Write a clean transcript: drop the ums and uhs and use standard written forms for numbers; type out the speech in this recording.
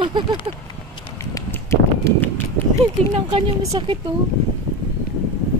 Tingnan ka niya, masakit oh.